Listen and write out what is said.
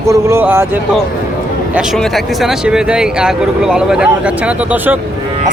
গরুগুলো যেহেতু একসঙ্গে থাকতেছে না, সে বিধায় গরুগুলো ভালোভাবে দেখানো যাচ্ছে না। তো দর্শক।